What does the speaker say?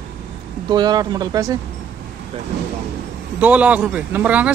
2008 model, पैसे 2 लाख रुपए। Number कहाँ का?